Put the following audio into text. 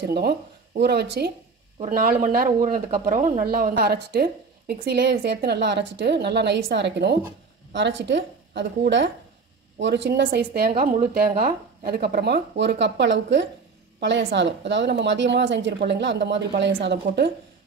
வச்சுருந்தோம். ஊற வச்சு ஒரு 4 மணி நேரம் ஊறினதுக்கப்புறம் நல்லா வந்து அரைச்சிட்டு மிக்சிலே சேர்த்து நல்லா அரைச்சிட்டு நல்லா நைஸாக அரைக்கணும். அரைச்சிட்டு அது கூட ஒரு சின்ன சைஸ் தேங்காய், முழு தேங்காய், அதுக்கப்புறமா ஒரு கப் அளவுக்கு பழைய சாதம், அதாவது நம்ம மதியமாக செஞ்சுருப்போம் இல்லைங்களா, அந்த மாதிரி பழைய சாதம் போட்டு.